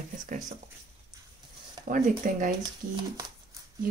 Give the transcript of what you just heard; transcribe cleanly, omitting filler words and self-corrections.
कर सको। और देखते हैं गाइस कि।